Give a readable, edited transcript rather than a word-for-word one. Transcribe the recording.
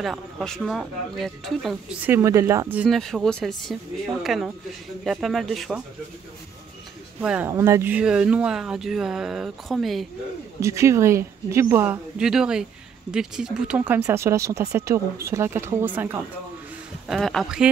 Voilà, franchement, il y a tout. Donc ces modèles-là, 19 € celle-ci, franchement canon. Il y a pas mal de choix. Voilà, on a du noir, du chromé, du cuivré, du bois, du doré, des petits boutons comme ça. Ceux-là sont à 7 €, ceux-là 4,50 €. Après,